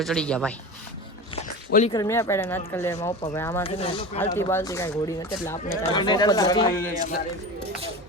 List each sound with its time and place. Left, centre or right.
0.0 s speech: centre
1.9 s speech: centre
3.6 s speech: left
4.2 s speech: centre